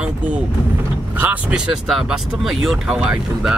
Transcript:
ठाउँको खास विशेषता वास्तवमा यो ठाउँ आइपुग्दा।